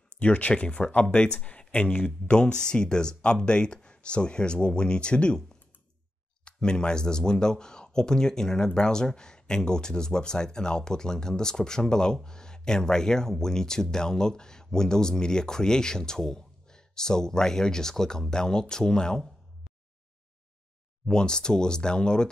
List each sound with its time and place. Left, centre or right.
0.2 s speech: left
21.1 s speech: centre